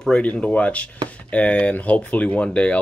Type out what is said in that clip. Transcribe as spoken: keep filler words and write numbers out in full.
In the watch, and hopefully one day I'll